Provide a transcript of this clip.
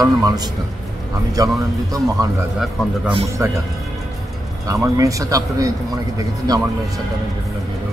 মানুষ না, আমি জননন্দিত মহান রাজা খন্দকার মোশতাক আহমেদ। আমার মেয়ের সাথে আপনারা অনেকে দেখেছেন যে আমার মেয়ের সাথে আমি বিভিন্ন ভিডিও।